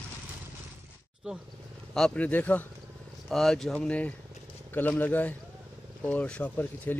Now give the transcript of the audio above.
दोस्तों आपने देखा आज हमने कलम लगाए और शॉपर की थैली।